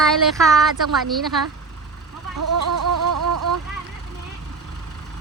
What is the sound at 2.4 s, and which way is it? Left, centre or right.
Vehicle, right.